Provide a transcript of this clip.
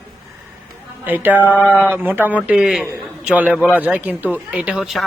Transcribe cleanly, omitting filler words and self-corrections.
এটা মোটামুটি চলে বলা যায়, কিন্তু এটা হচ্ছে।